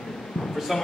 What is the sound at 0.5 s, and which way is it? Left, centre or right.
Speech, centre.